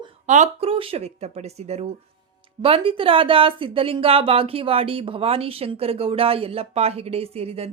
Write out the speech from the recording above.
ಆಕ್ರೋಶ ವ್ಯಕ್ತಪಡಿಸಿದರು. ಬಂಧಿತರಾದ ಸಿದ್ದಲಿಂಗ ಬಾಗೇವಾಡಿ, ಭವಾನಿ ಶಂಕರಗೌಡ, ಯಲ್ಲಪ್ಪ ಹೆಗಡೆ ಸೇರಿದಂತೆ.